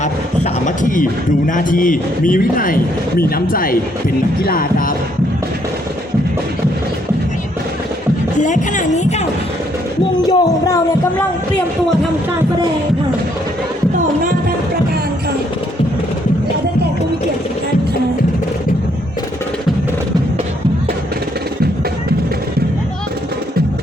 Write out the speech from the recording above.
สามัคคีรู้หน้าที่ มีวินัย มีน้ำใจเป็นนักกีฬาครับ และขณะนี้ค่ะ วงโยของเราเนี่ยกำลังเตรียมตัวทำการแสดงค่ะ ต่อหน้าท่านประธานค่ะ และท่านแขกผู้มีเกียรติทุกท่านค่ะ